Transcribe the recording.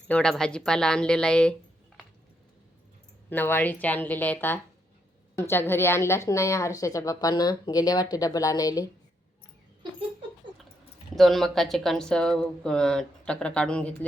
एवढा भाजीपाला आणलेला आहे, नवाळीचे आणलेले आहेत. आमच्या घरी आणलाच नाही हर्षाच्या बापानं, गेले वाटते डबल आणायले. दोन मकाचे कणसं टकर काढून घेतले.